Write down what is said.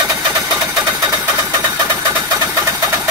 (no speech)